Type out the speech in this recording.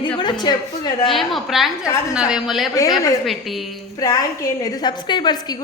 ఇది కూడా చెప్పు కదా. ఏమో ప్రాంక్ చేస్తున్నావేమో, లేకపోతే పేపర్స్ పెట్టి. ప్రాంక్ ఏం లేదు, సబ్స్క్రైబర్స్ కి.